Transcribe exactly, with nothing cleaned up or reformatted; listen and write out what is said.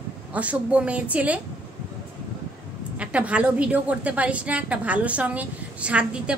অসভ্য মেয়ে ছেলে, একটা ভালো ভিডিও করতে পারিস না, একটা ভালো সঙ্গে সাথ দিতে।